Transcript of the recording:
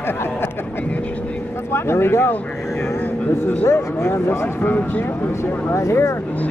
Here we go. This is it, man. This is for the championship right here.